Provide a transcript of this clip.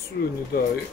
Слюни, да.